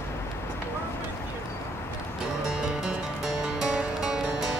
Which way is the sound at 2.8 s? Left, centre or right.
Centre.